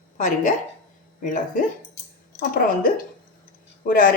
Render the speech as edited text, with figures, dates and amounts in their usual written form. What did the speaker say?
பாருங்கள், மிளகு, அப்புறம் வந்து ஒரு அரை.